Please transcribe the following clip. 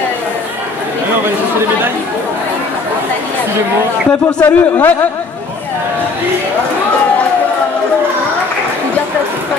Allez, on va aller chercher les médailles. Suivez-moi. Prêt pour le salut, ouais.